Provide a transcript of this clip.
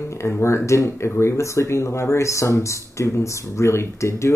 and didn't agree with sleeping in the library. Some students really did do